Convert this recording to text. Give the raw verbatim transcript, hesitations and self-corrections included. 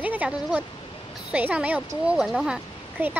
这个角度，如果水上没有波纹的话，可以。